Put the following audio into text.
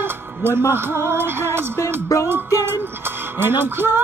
When my heart has been broken and I'm close.